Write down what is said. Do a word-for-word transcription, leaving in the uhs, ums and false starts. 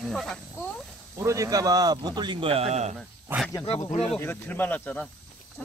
닫고. 부러질까봐 못 돌린 거야. 그냥 잡아 돌려. 얘가 덜 말랐잖아.